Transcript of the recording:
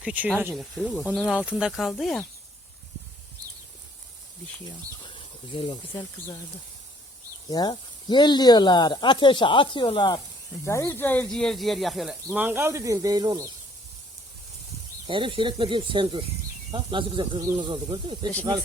Küçüğü. Harcayacak değil mi? Onun altında kaldı ya. Pişiyor. Güzel oldu. Güzel kızardı. Ya yerliyorlar, ateşe atıyorlar. Cayır cayır ciğer ciğer yakıyorlar. Mangal dediğin böyle olur. Herif seyretme diyeyim sen dur. Bak nasıl güzel kırmızı oldu gördün mü? Hiç Şimdi.